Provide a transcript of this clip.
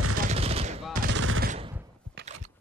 Fight to survive.